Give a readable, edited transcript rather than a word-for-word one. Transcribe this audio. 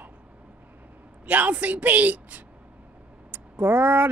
Y'all see Peach? Girl,